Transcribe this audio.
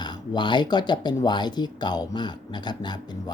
หวายก็จะเป็นหวายที่เก่ามากนะครับนะเป็นหวาย